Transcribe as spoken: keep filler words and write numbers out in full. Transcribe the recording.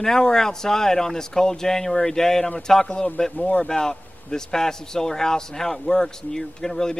Now we're outside on this cold January day, and I'm gonna talk a little bit more about this passive solar house and how it works, and you're gonna really be